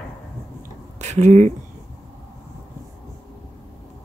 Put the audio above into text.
Plus.